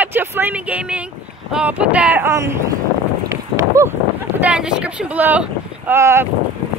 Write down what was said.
To Flaming Gaming. Put that in the description below.